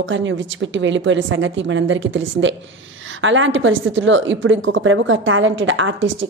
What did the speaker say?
లోకాన్ని విడిచిపెట్టి వెళ్లిపోయిన సంగతి మనందరికీ తెలిసిందే. అలాంటి పరిస్థితుల్లో ఇప్పుడు ఇంకొక ప్రముఖ టాలెంటెడ్ ఆర్టిస్ట్.